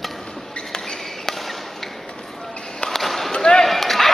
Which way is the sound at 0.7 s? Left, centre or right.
Left.